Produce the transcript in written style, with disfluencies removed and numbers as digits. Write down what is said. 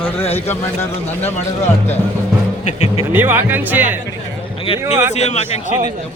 ನೋಡ್ರಿ, ಹೈಕಮಾಂಡ್ ಅವರು ನನ್ನೇ ಮಾಡಿದ್ರು ಅಷ್ಟೇ. ನೀವು ಆಕಾಂಕ್ಷಿ. ಹಂಗಾರೆ ನೀವು ಸಿಎಂ ಆಕಾಂಕ್ಷಿನೇ.